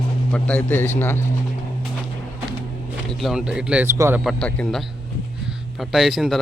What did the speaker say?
పట్ట అయితే వేసిన ఇట్లా ఉంటుంది, ఇట్లా వేసుకోవాలి పట్టా కింద. పట్టా వేసిన తర్వాత.